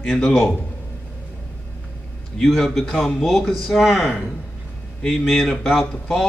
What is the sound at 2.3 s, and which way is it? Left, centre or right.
Speech, centre.